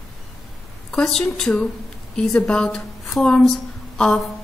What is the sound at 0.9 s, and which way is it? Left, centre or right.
A woman's voice, centre.